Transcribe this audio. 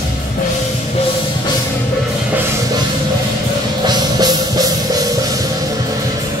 (no speech)